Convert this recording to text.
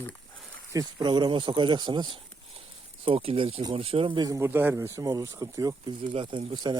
Siz programa sokacaksınız. Soğuk iller için konuşuyorum. Bizim burada her mevsim olur, sıkıntı yok. Biz de zaten bu sene